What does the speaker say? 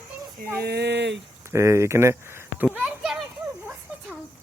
এখানে।